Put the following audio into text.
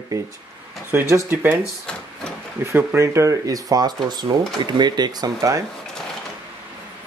Page. So it just depends if your printer is fast or slow, it may take some time.